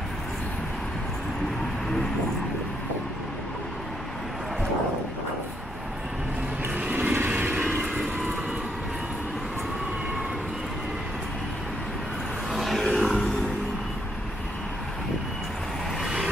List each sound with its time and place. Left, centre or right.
6.9 s vehicle: right
7.2 s vehicle: right
7.8 s vehicle: centre
12.4 s vehicle: centre